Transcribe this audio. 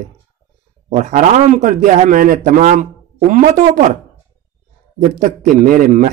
और हराम कर दिया है मैंने तमाम उम्मतों पर जब तक कि मेरे।